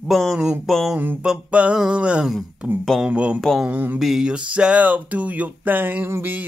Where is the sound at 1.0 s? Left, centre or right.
Right.